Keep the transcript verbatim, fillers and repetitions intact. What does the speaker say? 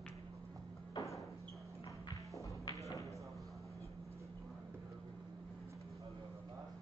Allora,